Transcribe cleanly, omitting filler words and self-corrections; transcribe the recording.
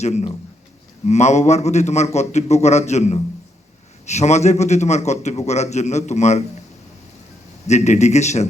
জন্য, মা বাবার প্রতি তোমার কর্তব্য করার জন্য, সমাজের প্রতি তোমার কর্তব্য করার জন্য তোমার যে ডেডিকেশন।